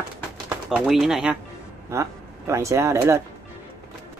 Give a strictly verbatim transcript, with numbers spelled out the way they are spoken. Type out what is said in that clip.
Còn nguyên như thế này ha. Đó, các bạn sẽ để lên.